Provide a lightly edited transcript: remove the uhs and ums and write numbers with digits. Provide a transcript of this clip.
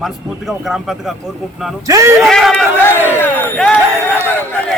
మనస్ఫూర్తిగా ఒక గ్రామ పెద్దగా కోరుకుంటున్నాను.